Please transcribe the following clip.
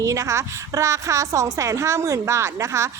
นี้นะคะ ราคา 250,000 บาทนะคะ